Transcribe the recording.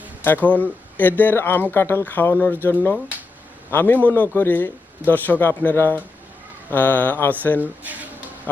এখন এদের আম কাঁঠাল খাওয়ানোর জন্য আমি মনে করি দর্শক আপনারা আছেন।